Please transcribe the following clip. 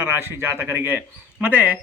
ರಾಶಿ ಜಾತಕರಿಗೆ. ಮತ್ತು.